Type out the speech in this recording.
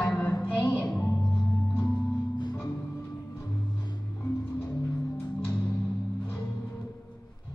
Time of pain.